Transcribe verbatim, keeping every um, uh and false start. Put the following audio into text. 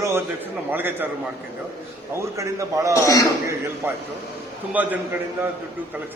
ಅಧ್ಯಕ್ಷರು ನಮ್ಮ ಮಾಳ್ಗೆಚಾರರು ಮಾಡ್ಕೊಂಡು ಅವ್ರ ಕಡೆಯಿಂದ ಭಾಳ ನಮಗೆ ಹೆಲ್ಪ್ ಆಯಿತು. ತುಂಬ ಜನ ಕಡೆಯಿಂದ ದುಡ್ಡು ಕಲೆಕ್ಷನ್.